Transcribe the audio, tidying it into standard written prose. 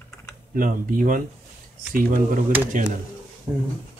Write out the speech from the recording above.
نا، B1 C1 کرو گے تے چینل۔